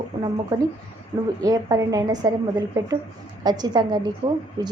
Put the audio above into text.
నమ్ముకొని నువ్వు ఏ పనినైనా సరే మొదలుపెట్టు, ఖచ్చితంగా నీకు విజయం.